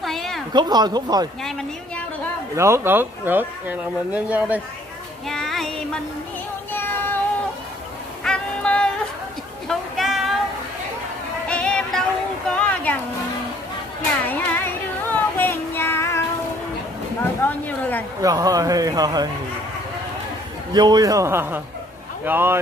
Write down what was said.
Khúc thôi, khúc thôi. Ngày mình yêu nhau được không? Được, được, được. Ngày nào mình yêu nhau đi. Ngày mình yêu nhau, anh mơ châu cao, em đâu có gần, ngày hai đứa quen nhau. Rồi bao nhiêu được rồi? Rồi, rồi. Vui thôi mà. Rồi.